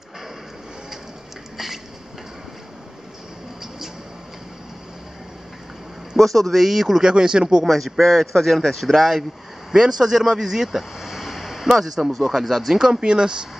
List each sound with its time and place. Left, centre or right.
6.1 s a man's voice: centre
6.6 s speech: centre
7.0 s speech: right
7.6 s a man's voice: centre
9.7 s speech: centre